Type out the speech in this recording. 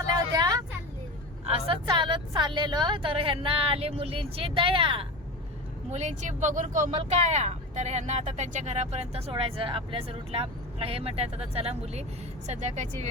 आल्या होत्या, असंच चालत चाललेलं, तर ह्यांना आली मुलींची दया, मुलींची बघून कोमल काया. तर ह्यांना आता त्यांच्या घरापर्यंत सोडायचं, आपल्याच रूटला आहे म्हणतात. आता चला मुली, संध्याकाळची वेळ.